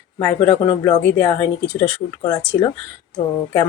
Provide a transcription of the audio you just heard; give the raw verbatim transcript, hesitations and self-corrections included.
ভাইফোঁটা কোনো ব্লগই দেওয়া হয়নি, কিছুটা শ্যুট করা ছিল। তো কেমন।